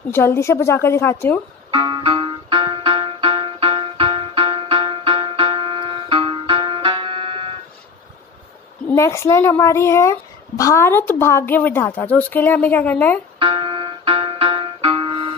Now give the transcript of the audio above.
जल्दी से बजा कर दिखाती हूँ। नेक्स्ट लाइन हमारी है भारत भाग्य विधाता। तो उसके लिए हमें क्या करना है?